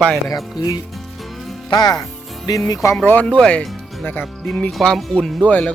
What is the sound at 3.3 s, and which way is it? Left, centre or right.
Speech, left.